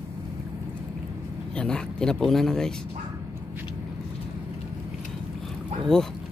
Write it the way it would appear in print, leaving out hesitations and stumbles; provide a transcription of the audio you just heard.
Yan na, tinapunan na guys. Oh.